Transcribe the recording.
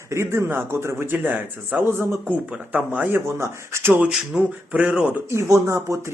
Рідина, котра виділяється залозами Купера, та має вона щолочну природу, і вона потрібна.